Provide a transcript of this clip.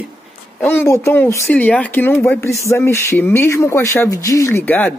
É um botão auxiliar que não vai precisar mexer, mesmo com a chave desligada.